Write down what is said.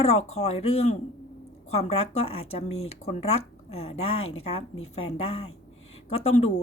รอคอยเรื่อง ความรักก็อาจจะมีคนรักได้นะคะมีแฟนได้ ก็ต้องดู